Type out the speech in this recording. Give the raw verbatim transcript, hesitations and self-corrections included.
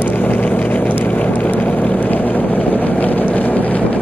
(no speech)